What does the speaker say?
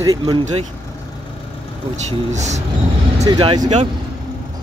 Did it Monday, which is 2 days ago.